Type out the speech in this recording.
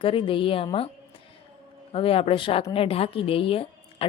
કરી દઈએ આમાં. હવે આપણે શાકને ઢાંકી દઈએ. આ.